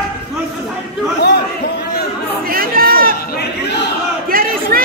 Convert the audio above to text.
Stand up! Get his